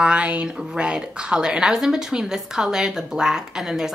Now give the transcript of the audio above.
Wine red color. And I was in between this color, the black, and then there's